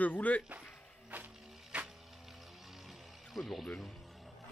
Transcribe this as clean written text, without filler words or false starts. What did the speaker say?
Je voulais. C'est quoi ce bordel?